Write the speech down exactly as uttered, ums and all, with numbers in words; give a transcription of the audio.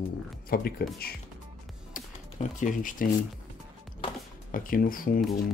fabricante. Então aqui a gente tem aqui no fundo.